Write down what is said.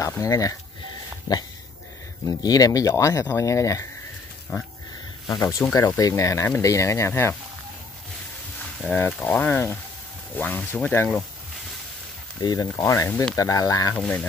Nha cả nhà. Đây, mình chỉ đem cái vỏ theo thôi nha cả nhà. Đó. Bắt đầu xuống cái đầu tiên nè, hồi nãy mình đi nè cả nhà thấy không? Cỏ quằn xuống hết trơn luôn. Đi lên cỏ này không biết người ta đa la không này nữa.